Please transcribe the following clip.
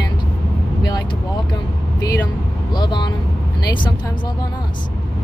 And we like to walk them, feed them, love on them, and they sometimes love on us.